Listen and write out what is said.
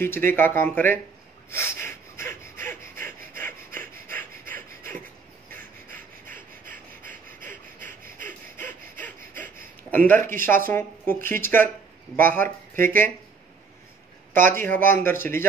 खींचने का काम करें। अंदर की सांसों को खींचकर बाहर फेंकें, ताजी हवा अंदर चली जाए।